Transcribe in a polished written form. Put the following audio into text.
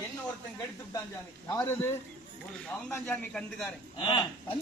என்ன ஒருத்தன் கெடுத்து விட்டான் சாமி. யார் அது? ஒரு அவன் தான் சாமி கந்துக்காரன்.